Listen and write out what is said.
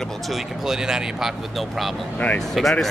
Too. You can pull it in and out of your pocket with no problem. Nice. So that is